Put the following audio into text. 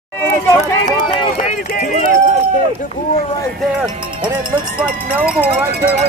Go, Katie, Katie, Katie, Katie! Right there, DeBoer right there, and it looks like Noble right there.